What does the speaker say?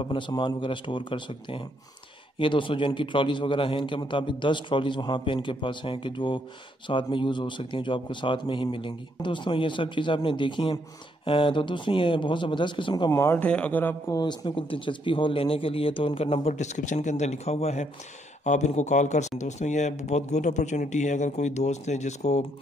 अपना सामान वगैरह स्टोर कर सकते हैं। ये दोस्तों जो इनकी ट्रॉलीज़ वगैरह हैं, इनके मुताबिक 10 ट्रॉलीज़ वहाँ पे इनके पास हैं कि जो साथ में यूज़ हो सकती हैं, जो आपको साथ में ही मिलेंगी। दोस्तों ये सब चीज़ें आपने देखी हैं। तो दोस्तों ये बहुत ज़बरदस्त किस्म का मार्ट है। अगर आपको इसमें कोई दिलचस्पी हो लेने के लिए तो इनका नंबर डिस्क्रिप्शन के अंदर लिखा हुआ है, आप इनको कॉल कर सकते हैं। दोस्तों ये बहुत गुड अपॉर्चुनिटी है, अगर कोई दोस्त है जिसको।